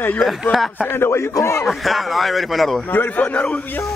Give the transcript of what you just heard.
You ready for? I'm saying though, where you going? Hell, I ain't ready for another one. You ready for another one?